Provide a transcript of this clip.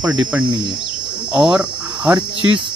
पर डिपेंड नहीं है और हर चीज़।